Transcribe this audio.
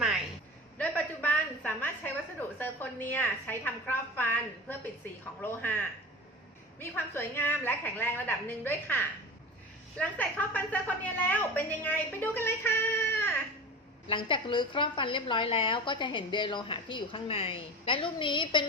ม่ โดยปัจจุบันสามารถใช้วัสดุเซอร์โคเนียใช้ทำครอบฟันเพื่อปิดสีของโลหะ มีความสวยงามและแข็งแรงระดับหนึ่งด้วยค่ะ หลังใส่ครอบฟันเซอร์โคเนียแล้วเป็นยังไงไปดูกันเลยค่ะ หลังจากรื้อครอบฟันเรียบร้อยแล้วก็จะเห็นเดือยโลหะที่อยู่ข้างใน และรูปนี้เป็น